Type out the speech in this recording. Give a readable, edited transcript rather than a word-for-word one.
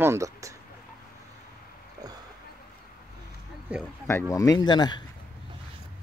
Mondott? Jó, megvan mindene.